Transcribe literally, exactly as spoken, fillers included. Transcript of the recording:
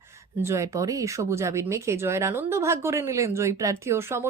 জয়ের পরেই সবুজ আবির মেখে জয়ের আনন্দ ভাগ করে নিলেন জয়ী প্রার্থী ও সমর্থক।